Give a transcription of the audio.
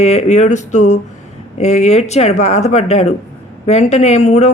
ఏడుస్తూ ఏడ్చాడు, బాధపడ్డాడు. వెంటనే మూడో.